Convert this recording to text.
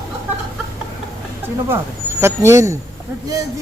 Sino ba? KathNiel.